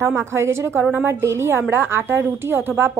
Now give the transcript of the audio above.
মাখা হয়ে গেছিলো, কারণ আমার ডেলি আমরা আটা রুটি অথবা